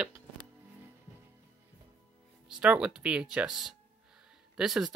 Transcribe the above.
Yep. Start with the VHS. This is